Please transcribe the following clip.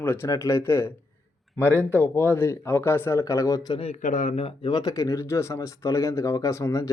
వచ్చినట్లయితే మరింత ఉపాధి అవకాశాలు కలగవచ్చని, ఇక్కడ యువతకి నిరుద్యోగ సమస్య తొలగేందుకు అవకాశం ఉందని.